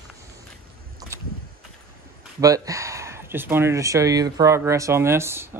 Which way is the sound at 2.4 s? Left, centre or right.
Centre.